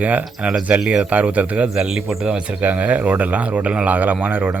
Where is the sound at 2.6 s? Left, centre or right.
Right.